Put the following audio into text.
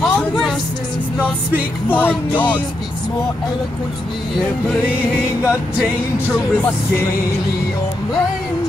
Congress does not speak for me. My dog speaks more eloquently. They're playing a dangerous game. Your